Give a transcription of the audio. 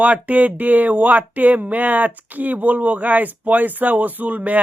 What a day, what a match, কি বলবো guys, পয়সা ওসুল ম্যাচ।